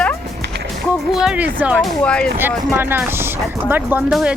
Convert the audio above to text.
Kahua resort. Kahua Resort. At Manas, but বন্ধ হয়ে।